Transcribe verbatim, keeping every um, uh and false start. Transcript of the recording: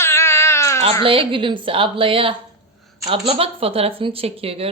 Ablaya gülümse ablaya. Abla bak fotoğrafını çekiyor gördün.